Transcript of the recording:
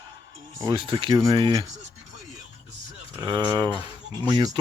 Ось такі в неї монітор.